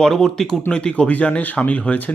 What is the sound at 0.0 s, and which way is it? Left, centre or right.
Speech, centre.